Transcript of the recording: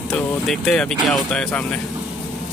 तो देखते हैं अभी क्या होता है सामने।